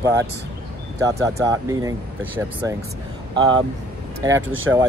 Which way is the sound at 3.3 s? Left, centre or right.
Centre.